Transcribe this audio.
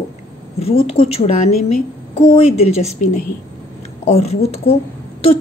रूत को छुड़ाने में कोई दिलचस्पी नहीं और रूत को।